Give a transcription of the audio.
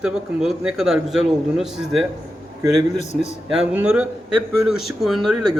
Bakın balık ne kadar güzel olduğunu siz de görebilirsiniz. Yani bunları hep böyle ışık oyunlarıyla.